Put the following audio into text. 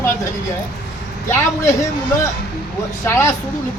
झालेली आहे. त्यामुळे हे मुलं शाळा सोडून.